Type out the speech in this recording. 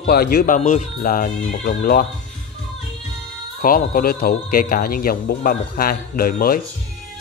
Dưới 30 là một dòng loa khó mà có đối thủ, kể cả những dòng 4312 đời mới.